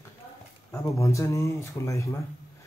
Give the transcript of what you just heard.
अब भन्छ नि स्कुल लाइफमा।